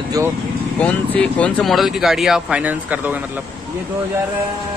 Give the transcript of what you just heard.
जो कौन से मॉडल की गाड़ी आप फाइनेंस कर दोगे मतलब? ये 2000।